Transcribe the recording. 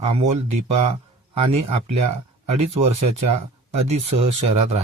अमोल, दीपा आणि आपल्या 2.5 वर्षाच्या अदिसह शहरात राहिले.